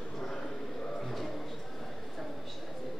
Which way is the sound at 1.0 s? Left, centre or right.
Centre.